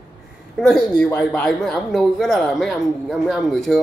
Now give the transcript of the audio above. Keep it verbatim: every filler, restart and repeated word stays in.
Nói nhiều bài bài mấy ổng nuôi cái đó là mấy ông mấy ông người xưa.